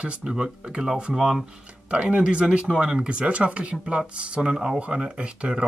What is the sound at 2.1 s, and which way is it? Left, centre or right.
Speech, right.